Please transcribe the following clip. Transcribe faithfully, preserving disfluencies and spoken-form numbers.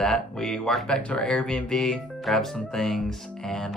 That we walked back to our Airbnb, grabbed some things, and